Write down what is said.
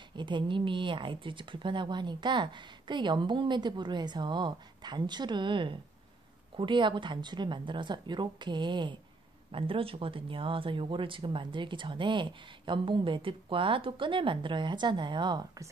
이 데님이 아이들이 불편하고 하니까 그 연봉 매듭으로 해서 단추를, 고리하고 단추를 만들어서 이렇게 만들어 주거든요. 그래서 요거를 지금 만들기 전에 연봉 매듭과 또 끈을 만들어야 하잖아요. 그래서